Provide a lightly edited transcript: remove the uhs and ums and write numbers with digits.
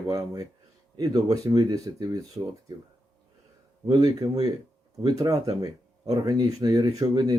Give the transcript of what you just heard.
І до 80%. Великими витратами органічної речовини.